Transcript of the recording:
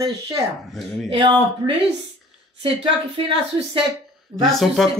Très cher. Oui. Et en plus, c'est toi qui fais la sucette. Ils sont pas.